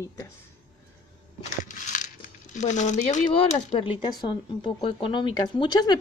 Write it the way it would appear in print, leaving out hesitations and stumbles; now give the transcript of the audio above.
Bueno, donde yo vivo las perlitas son un poco económicas. Muchas me